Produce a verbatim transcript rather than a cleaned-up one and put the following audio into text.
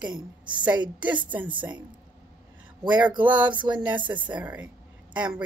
Say distancing. Wear gloves when necessary, and